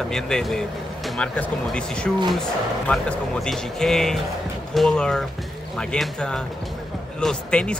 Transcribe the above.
También de marcas como DC Shoes, marcas como DGK, Polar, Magenta. Los tenis.